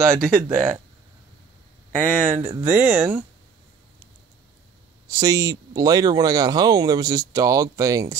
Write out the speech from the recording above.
I did that. And then, see, later when I got home, there was this dog thing.